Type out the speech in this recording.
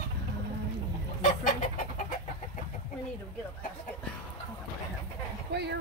We need to get a basket. Well, you're